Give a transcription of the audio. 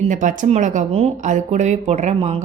இந்த பச்சை மிளகாவும் அது கூடவே போடுற மாங்காய்.